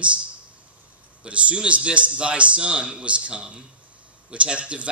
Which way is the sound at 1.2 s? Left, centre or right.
Right.